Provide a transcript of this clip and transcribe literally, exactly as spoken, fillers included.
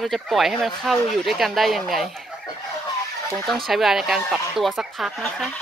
เราจะปล่อยให้มันเข้าอยู่ด้วยกันได้ยังไง คงต้องใช้เวลาในการปรับตัวสักพักนะคะ